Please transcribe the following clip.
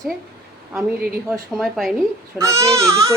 আমি রেডি হওয়ার সময় পাইনি, সোনাকে রেডি করে।